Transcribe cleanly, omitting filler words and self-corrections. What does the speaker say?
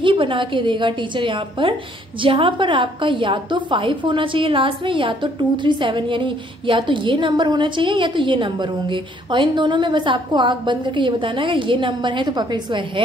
ही बना के देगा टीचर यहाँ पर, जहां पर आपका या तो 5 होना चाहिए लास्ट में, या तो 2 3 7, यानी या तो ये नंबर होना चाहिए या तो ये नंबर होंगे। और इन दोनों में बस आपको आंख बंद करके ये बताना है कि ये नंबर है तो परफेक्ट स्क्वायर है।